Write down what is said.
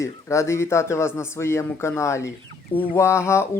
Радий вітати вас на своєму каналі. Увага!